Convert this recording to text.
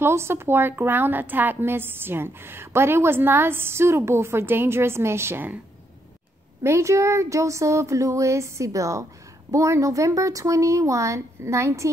Close support ground attack mission, but it was not suitable for dangerous mission. Major Joseph Louis Sibal, born November 21, 19.